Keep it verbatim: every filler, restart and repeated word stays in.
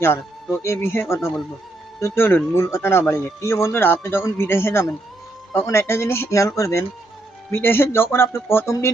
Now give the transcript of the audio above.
তো এ বিষয়ে কথা বলবো। তো চলুন মূল কথা না বাড়িয়ে, প্রিয় বন্ধুরা, আপনি যখন বিদেশে যাবেন তখন একটা জিনিস খেয়াল করবেন, বিদেশে যখন আপনি প্রথম দিন।